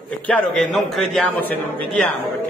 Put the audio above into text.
È chiaro che non crediamo se non vediamo, perché